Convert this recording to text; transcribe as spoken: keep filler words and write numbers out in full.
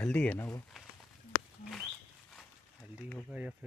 हल्दी है ना वो, हल्दी होगा या फिर।